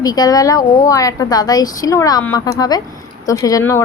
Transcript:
বিকালবেলা ও আর একটা দাদা এসেছিলো, ওরা আম মাখা খাবে, তো সেজন্য।